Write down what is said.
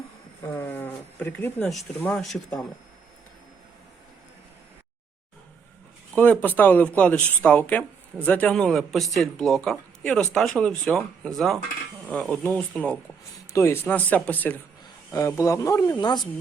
Прикріплена чотирма шифтами. Коли поставили вкладиш вставки, затягнули постіль блока і розташили все за одну установку. Тобто у нас вся постіль була в нормі, у нас.